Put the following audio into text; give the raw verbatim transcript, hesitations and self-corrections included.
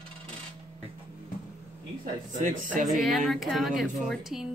You say Six, seven, eight, Isaiah and nine, ten, eleven, Raquel get twelve. fourteen.